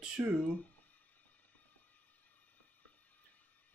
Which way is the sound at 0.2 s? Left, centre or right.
Right.